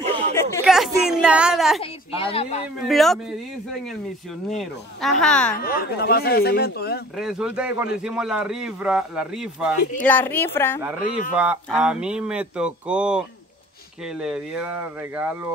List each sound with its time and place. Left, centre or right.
0.0 s chatter: right
0.4 s chatter: centre
1.8 s a woman's voice: centre
2.8 s speech: centre
4.5 s speech: centre
5.6 s speech: left
7.2 s a woman's voice: centre
11.0 s a woman's voice: left
11.3 s speech: centre